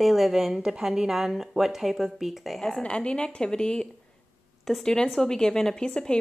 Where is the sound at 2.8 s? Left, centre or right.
Left.